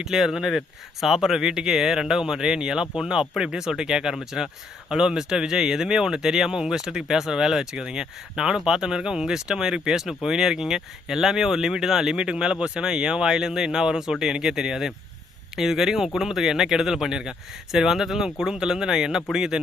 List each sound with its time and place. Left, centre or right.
0.0 s speech: centre